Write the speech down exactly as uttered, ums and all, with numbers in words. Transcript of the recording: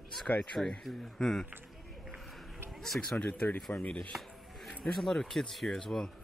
Skytree. Hmm. six hundred thirty-four meters. There's a lot of kids here as well.